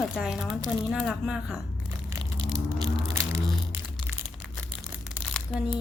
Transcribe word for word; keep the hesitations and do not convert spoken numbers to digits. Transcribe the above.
หัวใจเนาะตัวนี้น่ารักมากค่ะ ตัวนี้